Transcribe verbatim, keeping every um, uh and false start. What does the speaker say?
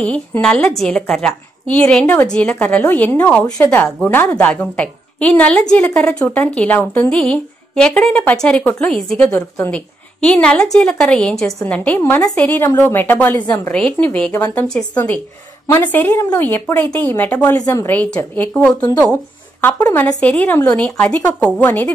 నల్ల జీలకర్ర. ఈ రెండవ జీలకర్రలో ఎన్నో ఔషధ గుణాలు దాగి ఉంటాయి. ఈ నల్ల జీలకర్ర చూడటానికి ఇలా ఉంటుంది. ఎక్కడైనా పచారీ కొట్లో ఈజీగా దొరుకుతుంది. ఈ నల్ల జీలకర్ర ఏం చేస్తుందంటే మన శరీరంలో మెటబాలిజం రేట్ ని వేగవంతం చేస్తుంది. మన శరీరంలో ఎప్పుడైతే ఈ మెటబాలిజం రేట్ ఎక్కువ అవుతుందో అప్పుడు మన శరీరంలోని అధిక కొవ్వు అనేది